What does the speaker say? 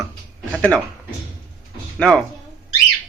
হাতে নাও, নাও।